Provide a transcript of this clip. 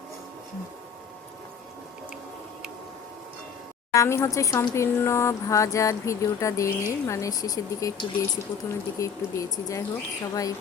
আমি হচ্ছে সম্পূর্ণ ভাজার ভিডিওটা দিইনি, মানে শেষের দিকে একটু দিয়েছি, প্রথমের দিকে একটু দিয়েছি। যাই হোক, সবাই।